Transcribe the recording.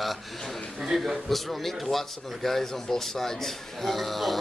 It was real neat to watch some of the guys on both sides.